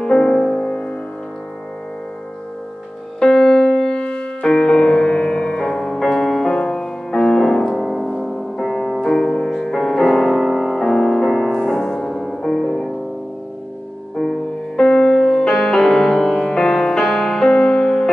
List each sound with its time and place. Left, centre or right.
0.0 s music: centre
3.2 s music: centre
9.0 s music: centre
11.7 s music: centre
14.8 s music: centre